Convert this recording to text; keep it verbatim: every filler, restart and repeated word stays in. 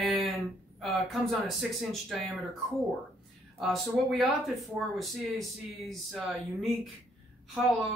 And uh, comes on a six inch diameter core. Uh, so what we opted for was C A C's uh, unique hollow.